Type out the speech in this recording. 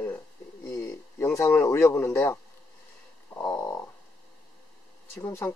이 영상을 올려보는데요. 지금